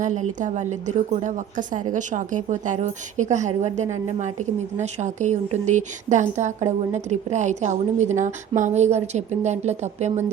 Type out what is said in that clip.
లలిత వాళ్ళిద్దరూ కూడా ఒక్కసారిగా షాక్ అయిపోతారు. ఇక హరివర్ధన్ అన్న మాటకి మిథున షాక్ అయి ఉంటుంది. దాంతో అక్కడ ఉన్న త్రిపుర అయితే అవును మిథున, మామయ్య గారు చెప్పిన దాంట్లో తప్పేముంది?